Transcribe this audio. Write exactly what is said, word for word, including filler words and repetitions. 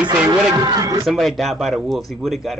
He said he would've somebody died by the wolves. He would have got.